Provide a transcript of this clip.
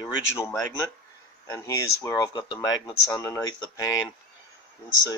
Original magnet, and here's where I've got the magnets underneath the pan. You can see